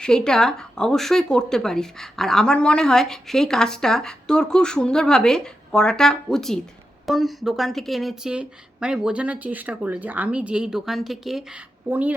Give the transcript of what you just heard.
সেইটা অবশ্যই করতে পারিস। আর আমার মনে হয় সেই কাজটা তোর খুব সুন্দরভাবে করাটা উচিত। কোন দোকান থেকে এনেছে, মানে বোঝানোর চেষ্টা করলো যে আমি যেই দোকান থেকে পনির।